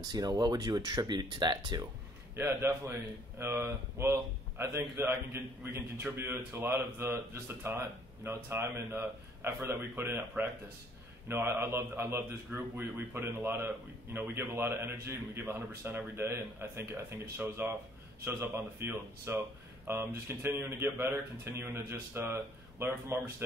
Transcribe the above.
You know, what would you attribute to that to? Yeah, definitely. Well, I think that we can contribute to a lot of the time, you know, time and effort that we put in at practice. You know, I love this group. We put in a lot of, you know, we give a lot of energy and we give 100% every day, and I think it shows up on the field. So just continuing to get better, continuing to just learn from our mistakes.